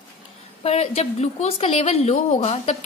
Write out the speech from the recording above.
पर जब ग्लूकोज का लेवल लो होगा तब।